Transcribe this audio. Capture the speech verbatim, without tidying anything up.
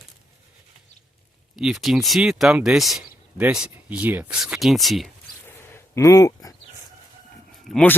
І в кінці там десь десь є. В кінці. Ну, може.